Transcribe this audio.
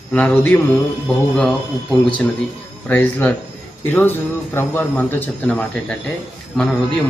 నా హృదయము బహుగా ఉప్పొంగుచున్నది. Praise lord. ఈరోజు ప్రభువారు మనతో చెప్తున్న మాట ఏంటంటే, మన హృదయం.